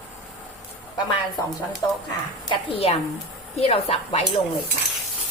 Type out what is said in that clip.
ประมาณ 2 ช้อนโต๊ะค่ะ กระเทียมที่เราสับไว้ลงเลยค่ะ